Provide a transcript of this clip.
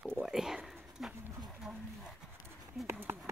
Boy.